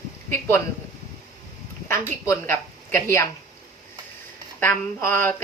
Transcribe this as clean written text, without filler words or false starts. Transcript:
พริกป่น ตำพริกป่นกับกระเทียม ตำพอ